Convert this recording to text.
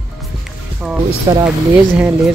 और इस तरह अब लेज़ हैं, लेज़।